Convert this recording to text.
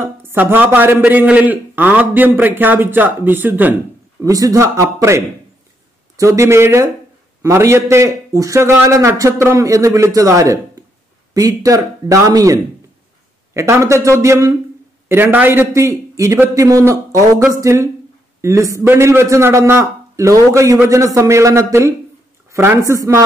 സഭാ പാരമ്പര്യങ്ങളിൽ ആദ്യം പ്രഖ്യാപിച്ച വിശുദ്ധൻ? വിശുദ്ധ അപ്രേം. ചോദ്യം 7, മറിയത്തെ ഉഷകാല നക്ഷത്രം എന്ന് വിളിച്ചതാര്? Peter Damian. എട്ടാമത്തെ ചോദ്യം, 2023 ഓഗസ്റ്റിൽ ലിസ്ബണിൽ വെച്ച് നടന്ന ലോക യുവജന സമ്മേളനത്തിൽ ഫ്രാൻസിസ് മാർ